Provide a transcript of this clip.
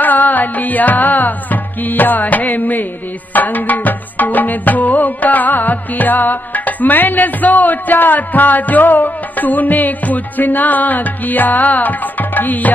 लिया, किया है मेरे संग तूने धोखा किया। मैंने सोचा था जो तूने कुछ ना किया, किया।